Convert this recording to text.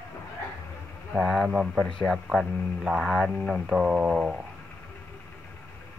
Saya mempersiapkan lahan untuk.